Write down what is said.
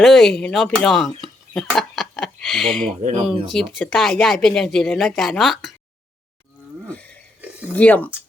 เลยเนาะพี่น้อง บ่มั่วเลยเนาะพี่น้อง คลิปสไตล์ยายเป็นจังซี่แหละเนาะจ้าเนาะ เยี่ยม